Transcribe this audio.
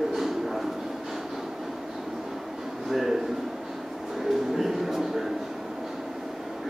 Z.